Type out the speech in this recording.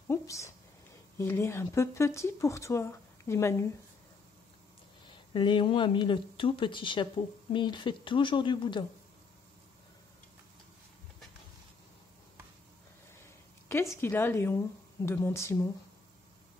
Oups, il est un peu petit pour toi, dit Manu. Léon a mis le tout petit chapeau, mais il fait toujours du boudin. Qu'est-ce qu'il a, Léon ? Demande Simon.